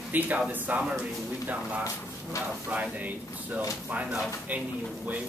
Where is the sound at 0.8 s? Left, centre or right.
Centre.